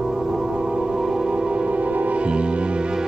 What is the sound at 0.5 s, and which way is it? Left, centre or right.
Music, right.